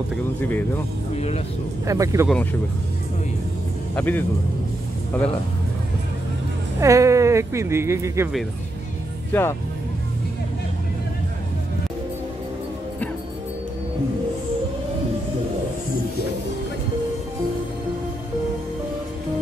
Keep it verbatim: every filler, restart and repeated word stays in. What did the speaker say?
Che non si vede, no? Quello là sopra. Eh, ma chi lo conosce questo? No, io. Abiti tu? Vabbè là. E quindi che, che, che vedo? Ciao.